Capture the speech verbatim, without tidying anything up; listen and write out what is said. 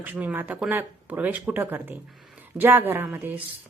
लक्ष्मी माता कोणा प्रवेश कुठं करते? ज्या घरामध्ये.